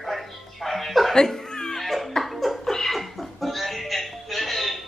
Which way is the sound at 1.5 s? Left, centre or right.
Left.